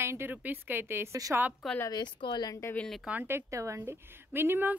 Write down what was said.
90 రూపీస్కి అయితే షాప్కు అలా వేసుకోవాలంటే వీళ్ళని కాంటాక్ట్ అవ్వండి. మినిమం.